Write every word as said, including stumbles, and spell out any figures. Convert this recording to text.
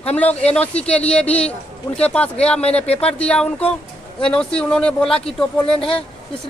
हम लोग एनओसी के लिए भी उनके पास गया, मैंने पेपर दिया उनको, एनओसी उन्होंने बोला कि टोपोलैंड है, इसलिए।